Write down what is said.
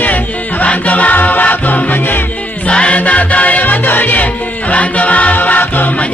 Abantu bao bakomanye. Nyasaye Tata ebatorie, abanto bao bakomanye.